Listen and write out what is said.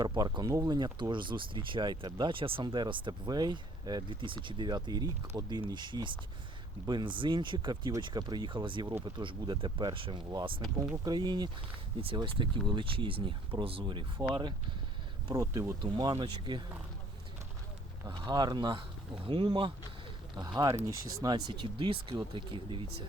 Парк оновлення, тож зустрічайте. Dacia Sandero Stepway, 2009 рік, 1,6 бензинчик. Автівочка приїхала з Європи, тож будете першим власником в Україні. І це ось такі величезні прозорі фари, противотуманочки, гарна гума, гарні 16 диски, отакі, дивіться.